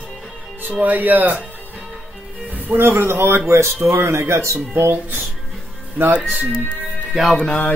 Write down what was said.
So I went over to the hardware store and I got some bolts, nuts, and galvanized.